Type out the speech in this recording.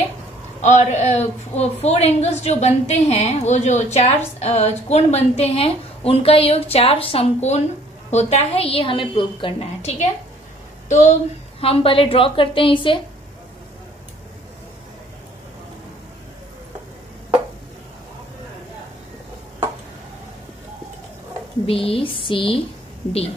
और four angles जो बनते हैं, वो जो चार कोण बनते हैं उनका योग चार समकोण होता है, ये हमें प्रूव करना है। ठीक है, तो हम पहले ड्रॉ करते हैं इसे। B C D.